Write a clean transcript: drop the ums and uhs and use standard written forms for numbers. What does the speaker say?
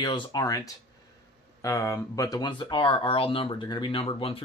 Aren't. But the ones that are all numbered. They're going to be numbered 1 through